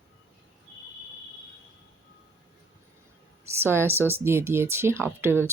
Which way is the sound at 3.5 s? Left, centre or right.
Centre.